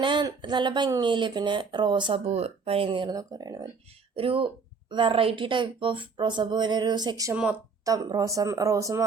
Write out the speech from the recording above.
നല്ല ഭംഗിയിൽ. പിന്നെ റോസാപ്പൂവ്, പനിനീർ എന്നൊക്കെ പറയണ പോലെ ഒരു variety type of റോസാപ്പൂവിനൊരു section മൊത്തം റോസ്.